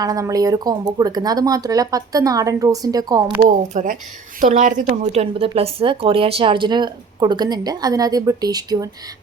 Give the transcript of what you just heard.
നമ്മൾ ഈ ഒരു കോംബോ കൊടുക്കുന്നത്. അത് മാത്രമല്ല 10 നാടൻ റോസിന്റെ combo offer 999 plus courier ചാർജിന് കൊടുക്കുന്നുണ്ട്. അതിനകത്ത് ബ്രിട്ടീഷ് ക്യൂൻ,